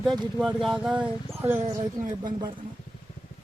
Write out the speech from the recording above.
గిట్టుబాటు కాక బాగా రైతులు ఇబ్బంది పడుతున్నాం.